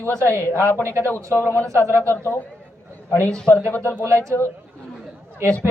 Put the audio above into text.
दिवस आहे हा आपण एखाद्या उत्सवाप्रमाणे साजरा करतो. आणि स्पर्धेबद्दल बोलायचं, SP.